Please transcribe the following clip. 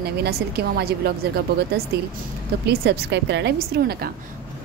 नवीन असेल किंवा माझे ब्लॉग जर का बघत असतील तर प्लीज सबस्क्राईब करायला विसरू नका.